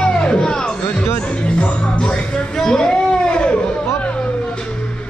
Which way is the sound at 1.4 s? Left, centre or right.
Left.